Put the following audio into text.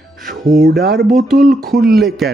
সোডার বোতল খুললে কেন?